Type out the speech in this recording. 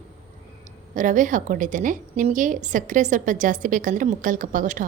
ರವೆ ಹಾಕ್ಕೊಂಡಿದ್ದೇನೆ. ನಿಮಗೆ ಸಕ್ಕರೆ ಸ್ವಲ್ಪ ಜಾಸ್ತಿ ಬೇಕಂದರೆ 3/4 ಕಪ್ ಆಗೋಷ್ಟು.